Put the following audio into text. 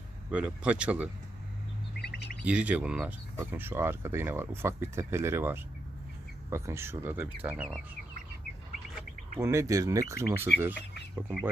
Böyle paçalı. İrice bunlar. Bakın şu arkada yine var. Ufak bir tepeleri var. Bakın şurada da bir tane var. Bu nedir? Ne kırmasıdır? Bakın.